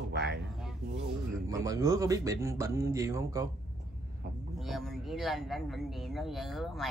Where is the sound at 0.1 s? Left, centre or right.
Right.